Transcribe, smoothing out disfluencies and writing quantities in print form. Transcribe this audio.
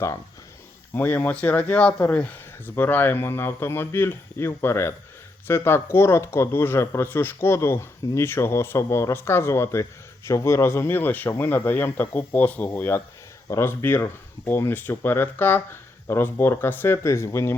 Стан. Миємо ці радіатори, збираємо на автомобіль і вперед. Це так коротко, дуже про цю шкоду, нічого особо розказувати, щоб ви розуміли, що ми надаємо таку послугу, як розбір повністю передка, розбор касети,